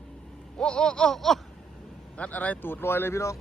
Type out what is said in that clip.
โอ้ โอ้ โอ้ โอ้ งัดอะไรตูดลอยเลยพี่น้อง